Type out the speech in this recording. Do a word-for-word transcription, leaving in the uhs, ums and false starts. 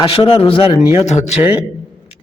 আশুরা রোজার নিয়ত হচ্ছে।